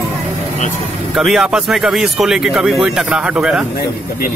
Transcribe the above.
कभी आपस में कभी इसको लेके कभी कोई टकराहट वगैरह? नहीं, कभी।